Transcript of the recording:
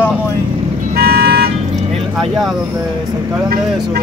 Estamos allá donde se encargan de eso.